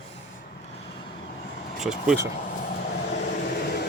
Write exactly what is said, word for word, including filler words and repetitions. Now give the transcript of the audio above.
Щось пише.